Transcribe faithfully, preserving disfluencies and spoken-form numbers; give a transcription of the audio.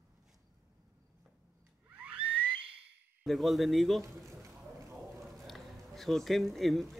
The Golden Eagle. So came in.